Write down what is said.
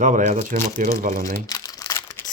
Dobra, ja zacząłem od tej rozwalonej.